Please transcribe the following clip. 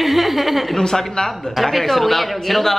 Ele não sabe nada. Já pintou a unha de alguém? Você não dava